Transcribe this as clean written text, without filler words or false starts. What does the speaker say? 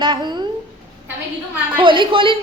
તમે કીધું મામા. ખોલી ખોલી.